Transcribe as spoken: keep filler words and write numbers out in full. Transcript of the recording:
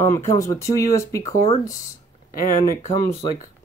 Um, it comes with two U S B cords, and it comes like